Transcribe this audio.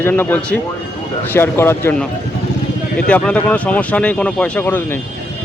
জন্য বলছি শেয়ার করার জন্য। এতে আপনাদের কোনো সমস্যা নেই, কোনো পয়সা খরচ নেই।